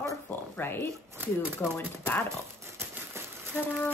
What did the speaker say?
Powerful, right? To go into battle. Ta-da!